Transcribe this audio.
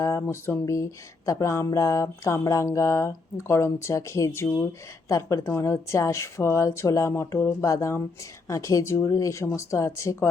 মুসম্বি, তারপর আমড়া, কামরাঙ্গা, করমচা, খেজুর, তারপরে তোমার হচ্ছে আশফল, ছোলা, মটর, বাদাম, খেজুর, এই সমস্ত আছে।